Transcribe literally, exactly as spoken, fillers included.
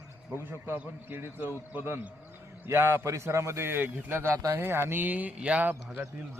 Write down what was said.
बघू शकतो आपण, केळीचं उत्पादन या परिसरामध्ये घेतलं जात आहे आणि या भागातील.